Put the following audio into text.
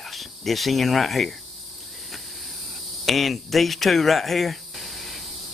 This end right here. And these two right here.